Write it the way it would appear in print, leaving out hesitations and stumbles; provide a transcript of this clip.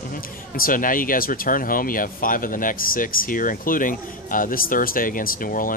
And so now you guys return home. You have 5 of the next 6 here, including this Thursday against New Orleans.